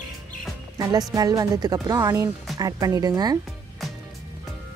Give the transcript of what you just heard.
நல்லா ஸ்மெல் வந்ததுக்கப்புறம் onion add பண்ணிவிடுங்க.